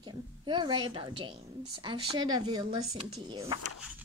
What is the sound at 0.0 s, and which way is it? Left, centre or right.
A woman's voice, centre.